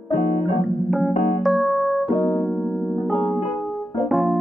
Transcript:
(no speech)